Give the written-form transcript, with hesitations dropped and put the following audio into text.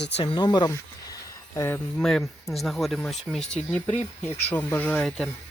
За цим номером. Ми знаходимося в місті Дніпрі. Якщо бажаєте.